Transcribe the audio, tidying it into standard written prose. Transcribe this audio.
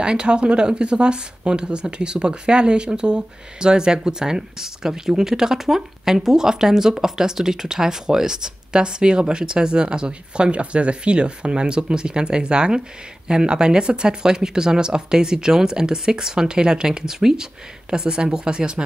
Eintauchen oder irgendwie sowas. Und das ist natürlich super gefährlich und so. Soll sehr gut sein. Das ist, glaube ich, Jugendliteratur. Ein Buch auf deinem Sub, auf das du dich total freust. Das wäre beispielsweise, also ich freue mich auf sehr, sehr viele von meinem Sub, muss ich ganz ehrlich sagen. Aber in letzter Zeit freue ich mich besonders auf Daisy Jones and the Six von Taylor Jenkins Reid. Das ist ein Buch, was ich aus meinem